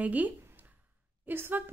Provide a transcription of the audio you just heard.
इस वक्त।